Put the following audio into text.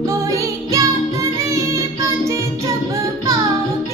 कोई क्या करे बजे जब पाँव।